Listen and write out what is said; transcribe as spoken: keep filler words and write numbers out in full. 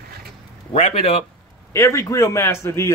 Wrap it up. Every grill master needs